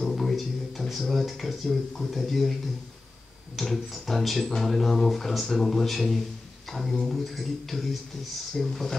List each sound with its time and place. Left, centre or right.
0.0 s speech: centre
3.5 s speech: centre